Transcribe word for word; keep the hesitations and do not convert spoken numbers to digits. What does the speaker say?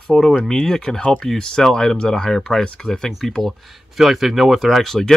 Photo and media can help you sell items at a higher price, 'cause I think people feel like they know what they're actually getting.